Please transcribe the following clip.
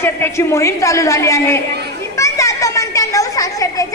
साक्षरतेची मोहीम चालू झाली आहे. मी पण जातो मग त्या नऊ साक्षरतेच्या.